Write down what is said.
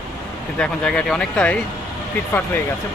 কিন্তু এখন জায়গাটি অনেকটাই ফিটফাট হয়ে গেছে।